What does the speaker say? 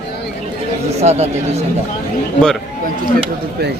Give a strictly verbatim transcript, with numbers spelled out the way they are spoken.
सात आठ दुसऱ्यांदा. बर. पंचवीस लिटर दूध प्यायचे.